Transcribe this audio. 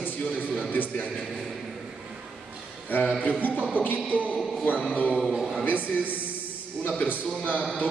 Durante este año. Preocupa un poquito cuando a veces una persona toma